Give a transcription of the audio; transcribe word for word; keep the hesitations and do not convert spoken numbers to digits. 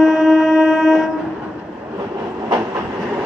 (no speech)